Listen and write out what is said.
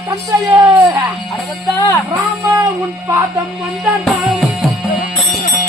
தந்தையே ராமா, உன் பாதம் வந்தனம்.